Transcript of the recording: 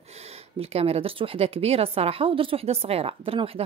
بالكاميرا. درت وحده كبيرة الصراحة ودرت وحده صغيرة، درنا وحده.